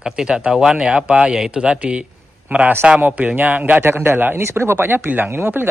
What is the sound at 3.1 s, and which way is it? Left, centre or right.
Speech, right.